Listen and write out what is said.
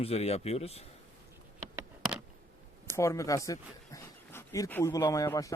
Üzeri yapıyoruz. Formik asit ilk uygulamaya başlamak.